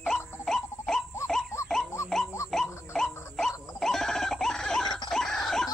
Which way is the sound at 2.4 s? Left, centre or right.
Centre.